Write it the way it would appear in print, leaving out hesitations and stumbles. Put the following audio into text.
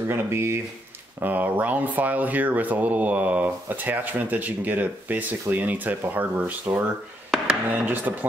Are going to be a round file here with a little attachment that you can get at basically any type of hardware store, and then just a plain